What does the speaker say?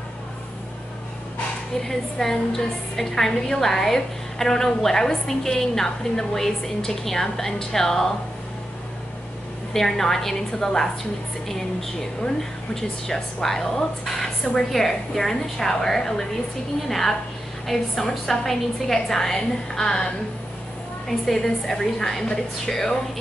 It has been just a time to be alive. I don't know what I was thinking, not putting the boys into camp until they're not in until the last 2 weeks in June, which is just wild. So we're here, they're in the shower, Olivia's taking a nap. I have so much stuff I need to get done. I say this every time, but it's true.